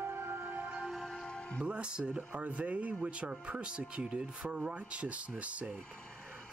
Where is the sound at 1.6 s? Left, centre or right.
Centre.